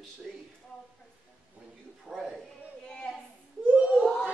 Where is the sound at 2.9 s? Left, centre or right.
Centre.